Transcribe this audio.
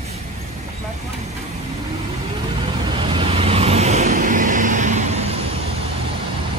Flat one.